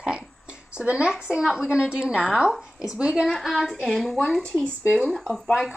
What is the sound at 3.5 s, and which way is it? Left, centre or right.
Speech, centre.